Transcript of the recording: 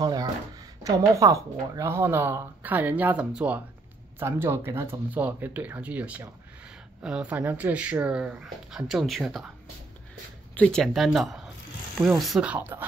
窗帘，照猫画虎，然后呢，看人家怎么做，咱们就给他怎么做，给怼上去就行。反正这是很正确的，最简单的，不用思考的。